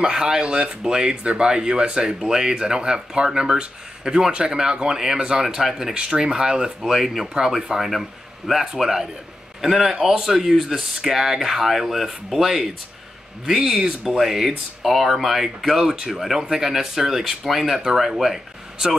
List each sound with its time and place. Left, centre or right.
0.0 s speech: centre